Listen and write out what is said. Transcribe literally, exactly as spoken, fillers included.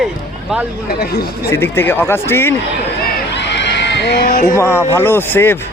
সিদ্দিক থেকে অগাস্টিন, উমা, ভালো সেভ।